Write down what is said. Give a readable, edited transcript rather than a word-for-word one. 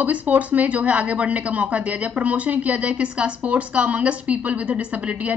भी स्पोर्ट्स में जो है आगे बढ़ने का मौका दिया जाए, प्रमोशन किया जाए किसका, स्पोर्ट्स का, amongst people with disability.